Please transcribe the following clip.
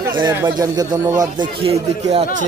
ভাইজানকে ধন্যবাদ। দেখি এইদিকে আছে।